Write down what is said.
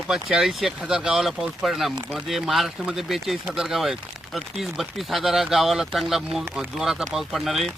जवळपास 40 एक हजार गावाला पाऊस पडणार. म्हणजे महाराष्ट्रामध्ये 42,000 गाव आहेत, तर 30-32 हजार गावाला चांगला जोराचा पाऊस पडणार आहे.